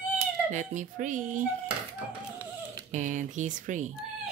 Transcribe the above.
Let me free. And he's free.